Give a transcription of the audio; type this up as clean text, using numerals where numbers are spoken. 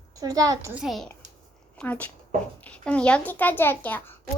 둘 다 두세요. 아직. 그럼 여기까지 할게요.